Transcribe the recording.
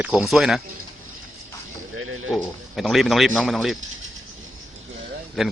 โค้งสวยนะ โอ้ไม่ต้องรีบไม่ต้องรีบน้องไม่ต้องรีบ เล่น